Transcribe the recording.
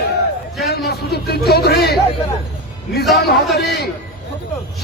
General Masududdin Chowdhury, Nizam Hazari.